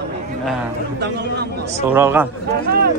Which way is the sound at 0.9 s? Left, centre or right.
Right.